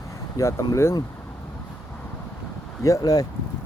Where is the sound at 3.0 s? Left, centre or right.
Left.